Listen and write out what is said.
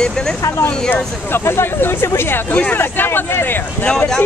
Village? How long years ago? A couple of years ago. Yeah, that wasn't there. No, that